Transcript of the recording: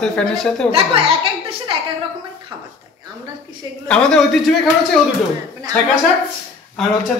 ফ্যানের সাথে। দেখো এক এক দেশের এক এক রকমের খাবার থাকে, আমরা কি সেগুলো আমাদের ঐতিহ্যবাহী খাবার হচ্ছে ও দুটো, ছ্যাঁকা শাক আর হচ্ছে।